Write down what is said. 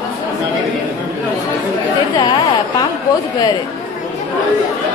தெரியுதா? பாம்பு போகுது பாரு.